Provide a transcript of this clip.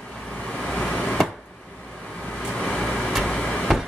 (no speech)